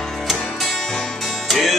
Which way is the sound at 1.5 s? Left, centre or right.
Centre.